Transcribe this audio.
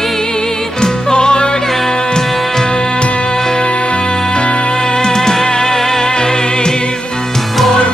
Forgave.